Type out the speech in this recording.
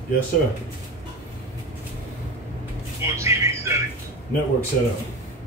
Yes, sir. Or TV settings? Network setup.